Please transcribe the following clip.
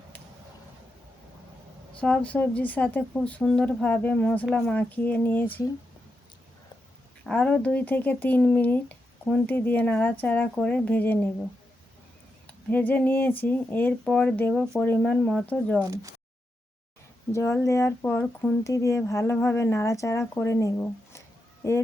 সব সবজির সাথে খুব সুন্দরভাবে মশলা মাখিয়ে নিয়েছি। আরও 2 থেকে 3 মিনিট খুন্তি দিয়ে নাড়াচাড়া করে ভেজে নেব। ভেজে নিয়েছি। এরপর দেব পরিমাণ মতো জল। জল দেওয়ার পর খুন্তি দিয়ে ভালোভাবে নাড়াচাড়া করে নেব। এর।